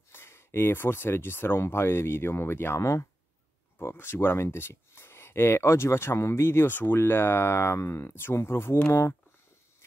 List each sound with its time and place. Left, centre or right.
0.1 s speech: left